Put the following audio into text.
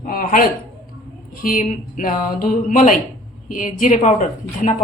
हळद, ही मलाई, ही जिरे पावडर, धना.